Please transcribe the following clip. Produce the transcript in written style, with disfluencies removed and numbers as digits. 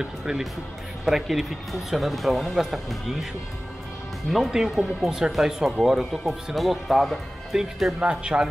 Aqui para que ele fique funcionando, para ela não gastar com guincho. Não tenho como consertar isso agora, eu tô com a oficina lotada, tenho que terminar a challenge.